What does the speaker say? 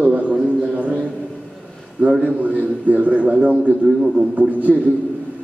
Bajo Nilda Garré, no hablemos del resbalón que tuvimos con Puricelli.